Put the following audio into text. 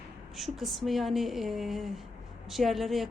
Şu kısmı yani ciğerlere yakın.